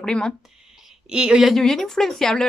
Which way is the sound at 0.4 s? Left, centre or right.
Centre.